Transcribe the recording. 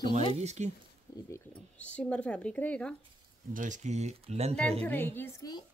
आएगी इसकी, ये देख लो, शिमर फैब्रिक रहेगा। जो इसकी लेंथ रहेगी इसकी।